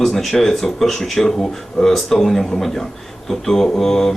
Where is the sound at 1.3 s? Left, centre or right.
Left.